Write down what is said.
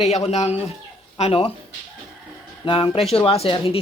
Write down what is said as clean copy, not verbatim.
Ako ng pressure washer, hindi.